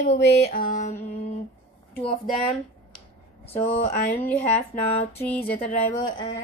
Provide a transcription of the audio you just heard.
Away two of them. So I only have now 3 Zeta Driver.